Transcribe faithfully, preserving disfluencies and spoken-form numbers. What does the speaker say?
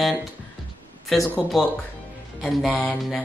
Physical book, and then